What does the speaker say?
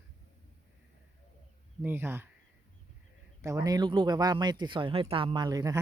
นี่ค่ะ แต่วันนี้ลูกๆแบบว่าไม่ติดสอยห้อยตามมาเลยนะคะ